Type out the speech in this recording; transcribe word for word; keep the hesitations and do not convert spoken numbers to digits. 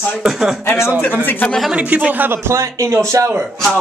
Hey, man, let me, let me take How many, how many people have a plant in your shower?